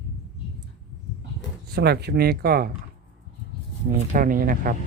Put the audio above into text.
สำหรับคลิปนี้ก็ มีเท่านี้นะครับ